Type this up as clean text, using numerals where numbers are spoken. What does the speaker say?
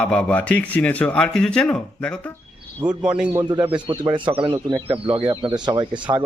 বাবা, ঠিক চিনেছো। আর কিছু চেনো? দেখো তো। গুড মর্নিং বন্ধুরা, বৃহস্পতিবারের সকালে নতুন একটা ব্লগে আপনাদের সবাইকে স্বাগত।